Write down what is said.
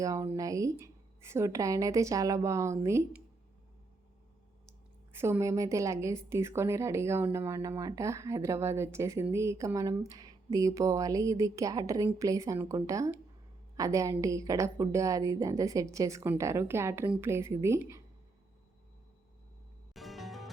ఉన్నాయి. So train అయితే చాలా బాగుంది. సో మేమైతే లగేజ్ తీసుకొని రెడీగా ఉన్నాం అన్నమాట. హైదరాబాద్ వచ్చేసింది, ఇక మనం దిగిపోవాలి. ఇది క్యాటరింగ్ ప్లేస్ అనుకుంటా. అదే అండి, ఇక్కడ ఫుడ్ అది ఇదంతా సెట్ చేసుకుంటారు. క్యాటరింగ్ ప్లేస్ ఇది.